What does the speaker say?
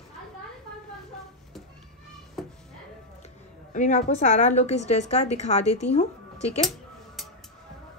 अभी मैं आपको सारा लुक इस ड्रेस का दिखा देती हूँ, ठीक है।